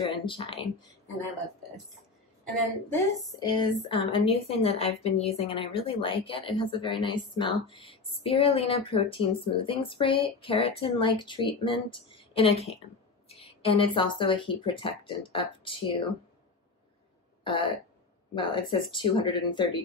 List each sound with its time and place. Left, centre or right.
0.0 s speech: centre
3.3 s speech: centre
17.4 s throat clearing: centre
18.3 s speech: centre